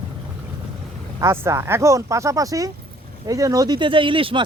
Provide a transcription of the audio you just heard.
আচ্ছা, এখন পাশাপাশি এই যে নদীতে যে ইলিশ মাছ।